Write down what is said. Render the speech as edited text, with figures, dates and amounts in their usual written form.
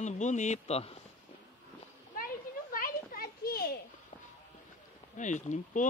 Bonito, ó. Mas a gente não vai limpar aqui. Aí, limpou.